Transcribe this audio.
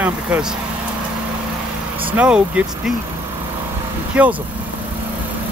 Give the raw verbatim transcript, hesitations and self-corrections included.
Because snow gets deep and kills them.